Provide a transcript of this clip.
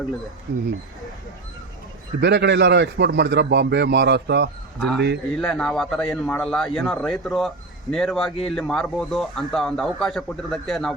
ಹ್ಞೂ ಹ್ಞೂ ಬೇರೆ ಕಡೆ ಎಲ್ಲಾರು ಎಕ್ಸ್ಪೋರ್ಟ್ ಮಾಡ್ತೀರಾ? ಬಾಂಬೆ, ಮಹಾರಾಷ್ಟ್ರ, ಡೆಲ್ಲಿ? ಇಲ್ಲ, ನಾವು ಆ ಥರ ಏನು ಮಾಡಲ್ಲ. ಏನೋ ರೈತರು ನೇರವಾಗಿ ಇಲ್ಲಿ ಮಾರ್ಬೋದು ಅಂತ ಒಂದು ಅವಕಾಶ ಕೊಟ್ಟಿರೋದಕ್ಕೆ ನಾವು.